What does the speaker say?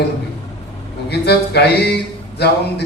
होईल. उगीच काही जाऊन.